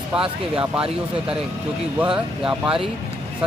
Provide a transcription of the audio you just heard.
पास के व्यापारियों से करें, क्योंकि वह व्यापारी।